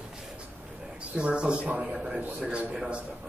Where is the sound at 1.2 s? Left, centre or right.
Centre.